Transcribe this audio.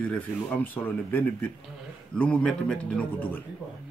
Fi lu am solo ne benn but lu mu métti métti dina ko dugal.